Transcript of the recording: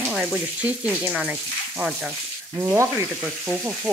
Ой, будешь чистенький на ночь. Вот так. Мокрый такой, фу-фу-фу.